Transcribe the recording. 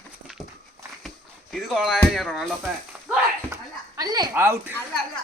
ഇത് ഗോളായ ഞാൻ Ronaldo fan. അല്ലേ? ഔട്ട്.